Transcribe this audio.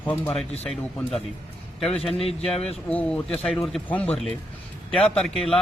Form भरायची site open झाली, त्यावेळेस यांनी ज्यावेळेस त्या साईटवरती फॉर्म भरले त्या तारखेला.